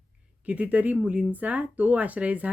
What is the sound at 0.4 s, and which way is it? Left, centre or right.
Speech, right.